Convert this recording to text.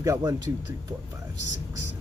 Got 1, 2, 3, 4, 5, 6.